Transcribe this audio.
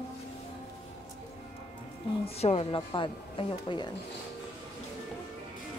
Sure, lapad. Ayoko yan.